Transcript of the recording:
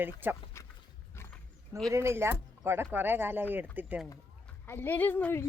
വെളിച്ചം നൂരണില്ല. കൊട കുറേ കാലമായി എടുത്തിട്ട്. അല്ലേലും.